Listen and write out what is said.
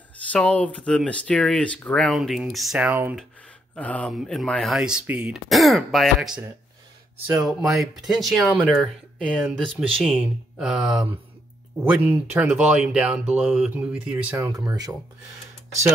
Solved the mysterious grounding sound in my HiSpeed by accident. So my potentiometer and this machine wouldn't turn the volume down below movie theater sound commercial. So